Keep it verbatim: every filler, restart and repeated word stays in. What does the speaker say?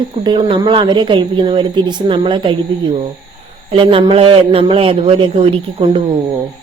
കുട്ടികൾ നമ്മൾ അവരെ കഴിപ്പിക്കുന്ന പോലെ തിരിച്ച് നമ്മളെ കഴിപ്പിക്കുമോ? അല്ലെ നമ്മളെ നമ്മളെ അതുപോലെയൊക്കെ ഒരുക്കി കൊണ്ടുപോകുമോ?